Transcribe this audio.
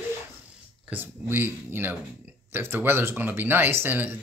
Because we, you know, if the weather's going to be nice, then